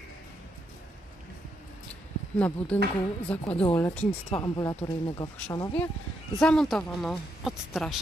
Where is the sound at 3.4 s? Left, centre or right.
Left.